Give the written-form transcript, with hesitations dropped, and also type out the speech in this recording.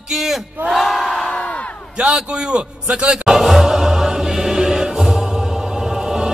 Дякую. Закликаю.